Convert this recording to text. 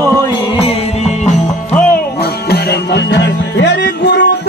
मंगल गुरु।